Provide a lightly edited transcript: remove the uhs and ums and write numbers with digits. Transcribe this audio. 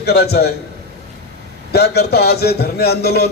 करायचं आहे. त्याकरता आज हे धरणे आंदोलन.